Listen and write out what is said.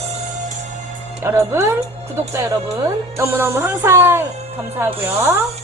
여러분, 구독자 여러분, 너무너무 항상 감사하고요.